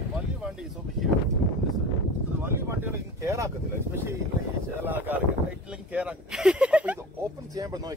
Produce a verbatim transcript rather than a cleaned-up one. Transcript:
വലിയ വണ്ടി is over here. ഇത് വലിയ വണ്ടികൾ ഇങ്ങനെ കയറാക്കത്തില്ല, എസ്പെഷ്യലി ചില ആൾക്കാർക്ക് ഇല്ലെങ്കിൽ കയറാക്കത്തില്ല. അപ്പൊ ഇത് ഓപ്പൺ ചെയ്യുമ്പോൾ.